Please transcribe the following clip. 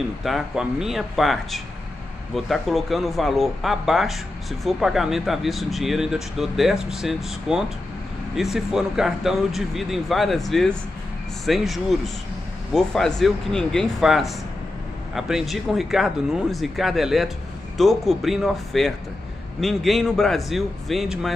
Tá? Com a minha parte. Vou estar colocando o valor abaixo. Se for pagamento à vista em dinheiro, ainda te dou 10% de desconto. E se for no cartão, eu divido em várias vezes sem juros. Vou fazer o que ninguém faz. Aprendi com Ricardo Nunes, Ricardo Eletro, tô cobrindo a oferta. Ninguém no Brasil vende mais.